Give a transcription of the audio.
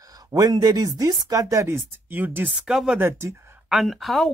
When there is this catalyst, you discover that and how